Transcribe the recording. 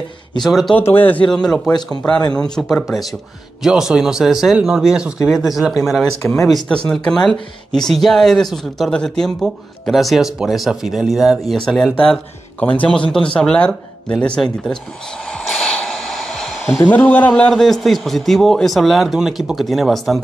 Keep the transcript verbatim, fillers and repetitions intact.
Y sobre todo te voy a decir dónde lo puedes comprar en un super precio. Yo soy No Sé de Cel, no olvides suscribirte si es la primera vez que me visitas en el canal y si ya eres suscriptor de hace tiempo, gracias por esa fidelidad y esa lealtad. Comencemos entonces a hablar del S veintitrés Plus. En primer lugar, hablar de este dispositivo es hablar de un equipo que tiene bastante